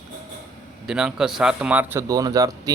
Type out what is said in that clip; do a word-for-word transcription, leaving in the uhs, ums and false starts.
दिनांक सात मार्च दोन हजार तीन.